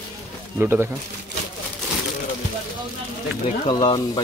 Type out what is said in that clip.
ব্লুটা দেখা। দেখলাম।